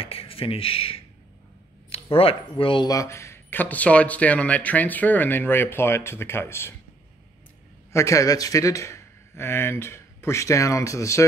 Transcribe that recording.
Finish. All right, we'll cut the sides down on that transfer and then reapply it to the case. Okay, that's fitted and pushed down onto the